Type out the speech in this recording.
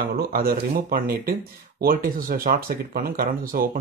அதை ரிமூவ் பண்ணிவிட்டு வோல்டேஜ் சோர்ஸை ஷார்ட் சர்க்யூட் பண்ண, கரண்ட் சோர்ஸை ஓப்பன்.